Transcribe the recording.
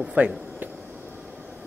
Fine.